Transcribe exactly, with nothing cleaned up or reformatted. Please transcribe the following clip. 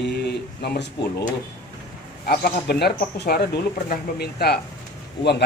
Nomor sepuluh, apakah benar Pak Kuswara dulu pernah meminta uang?